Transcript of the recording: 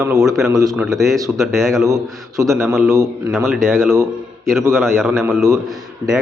ఓడిపోయే రంగులు చూసుకున్నట్లయితే శుద్ధ డేగలు, శుద్ధ నెమళ్ళు, నెమలి డేగలు, ఎరుపు గల ఎర్ర నెమళ్ళు, డేగ.